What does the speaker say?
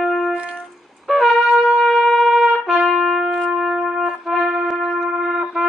(no speech)